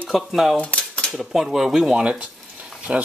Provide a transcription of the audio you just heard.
Cooked now to the point where we want it. So as